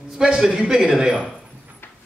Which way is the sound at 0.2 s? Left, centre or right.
Centre.